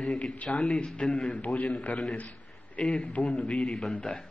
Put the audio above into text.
हैं कि 40 दिन में भोजन करने से एक बूंद वीर्य बनता है।